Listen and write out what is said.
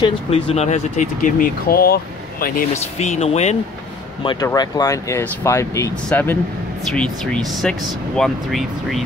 Please do not hesitate to give me a call. My name is Phi Nguyen. My direct line is 587-336-1330.